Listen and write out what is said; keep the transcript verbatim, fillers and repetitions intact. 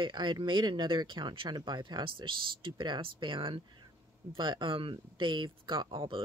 I had made another account trying to bypass their stupid ass ban, but um, they've got all those.